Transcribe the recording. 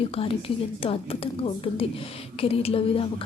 యొక్క ఆరోగ్యం ఎంతో అద్భుతంగా ఉంటుంది. కెరీర్లో వివిధ.